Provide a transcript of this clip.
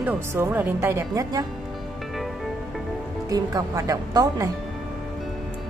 Đổ xuống là lên tay đẹp nhất nhá. Kim cọc hoạt động tốt này.